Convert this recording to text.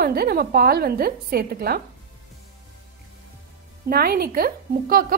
வந்து நம்ம பால் வந்து சேர்த்துக்கலாம். நான் இன்னைக்கு 3/4 கப்.